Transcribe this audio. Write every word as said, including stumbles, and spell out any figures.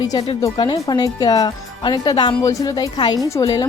চাটের দোকানে। ওখানে অনেকটা দাম বলছিল, তাই খাইনি, চলে এলাম।